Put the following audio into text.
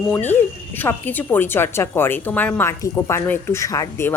মণি সব কিছু পরিচর্যা করে, তোমার মাটি কোপানো, একটু সার দেওয়া।